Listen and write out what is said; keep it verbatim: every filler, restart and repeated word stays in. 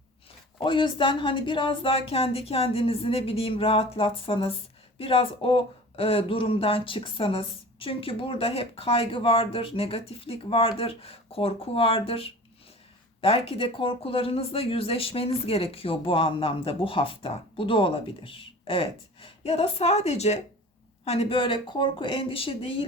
O yüzden hani biraz daha kendi kendinizi ne bileyim rahatlatsanız, biraz o e, durumdan çıksanız. Çünkü burada hep kaygı vardır, negatiflik vardır, korku vardır. Belki de korkularınızla yüzleşmeniz gerekiyor bu anlamda bu hafta. Bu da olabilir. Evet. Ya da sadece hani böyle korku, endişe değil.